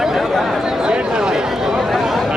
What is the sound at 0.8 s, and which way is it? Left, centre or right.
Speech, right.